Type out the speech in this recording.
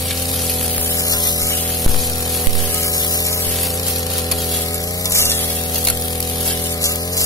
(no speech)